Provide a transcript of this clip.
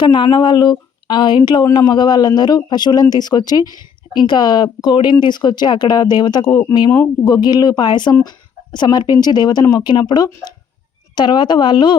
ఇంకా నాన్న వాళ్ళు, ఇంట్లో ఉన్న మగవాళ్ళందరూ పశువులను తీసుకొచ్చి, ఇంకా కోడిని తీసుకొచ్చి అక్కడ దేవతకు మేము గొగ్గిళ్ళు పాయసం సమర్పించి దేవతను మొక్కినప్పుడు తర్వాత వాళ్ళు.